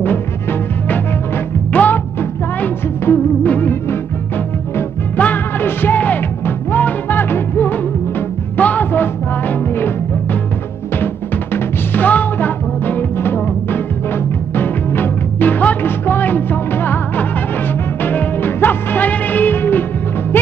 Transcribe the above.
Chłopców tańczy stół, bawi się młody barwny tłum. Pozostańmy, szkoda odejść stąd. I choć już kończą grać, zostaniemy i